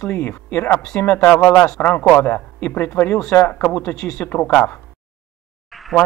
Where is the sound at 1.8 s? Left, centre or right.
Left.